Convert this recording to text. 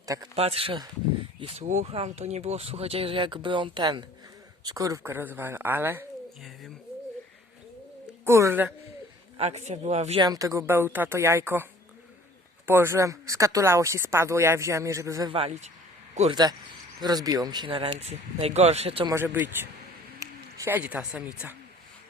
Tak patrzę i słucham, to nie było słychać, że jakby on ten skorupkę rozwalił, ale nie wiem. Kurde, akcja była, wziąłem tego bełta, to jajko, położyłem, skatulało się, spadło, ja wziąłem je, żeby wywalić. Kurde, rozbiło mi się na ręce. Najgorsze, co może być. Siedzi ta samica.